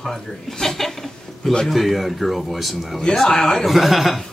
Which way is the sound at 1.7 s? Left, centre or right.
Centre.